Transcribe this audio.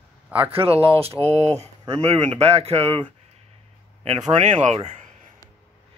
I could have lost oil removing the backhoe and the front end loader.